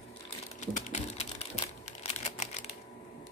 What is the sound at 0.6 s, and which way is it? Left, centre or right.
Typing, left.